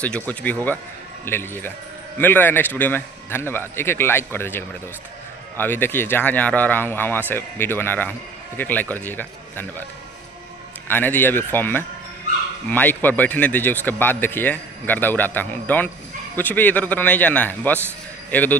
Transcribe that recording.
से जो कुछ भी होगा ले लीजिएगा। मिल रहा है नेक्स्ट वीडियो में, धन्यवाद। एक एक लाइक कर दीजिएगा मेरे दोस्त। अभी देखिए जहाँ जहाँ रह रहा हूँ वहाँ वहाँ से वीडियो बना रहा हूँ, एक एक लाइक कर दीजिएगा, धन्यवाद। आने दीजिए अभी फॉर्म में, माइक पर बैठने दीजिए, उसके बाद देखिए गर्दा उड़ाता हूँ। डोंट कुछ भी इधर उधर नहीं जाना है, बस एक दो।